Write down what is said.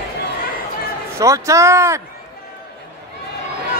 Short time!